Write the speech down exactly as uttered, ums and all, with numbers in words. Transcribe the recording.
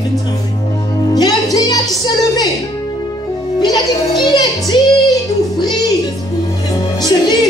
Il y a un vieillard qui s'est levé. Il a dit, qui est digne d'ouvrir ce livre?